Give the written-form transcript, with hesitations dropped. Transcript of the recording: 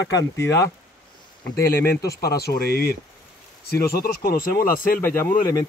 Cantidad de elementos para sobrevivir. Si nosotros conocemos la selva y llamamos un elemento